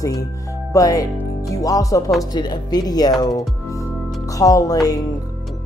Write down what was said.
But you also posted a video calling